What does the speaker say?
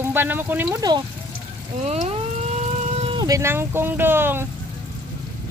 Tumba naman ko nimo dong. Binangkong dong.